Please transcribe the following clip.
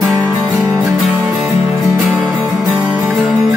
(no speech)